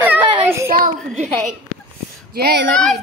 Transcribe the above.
By myself, Jay. Jay, let me.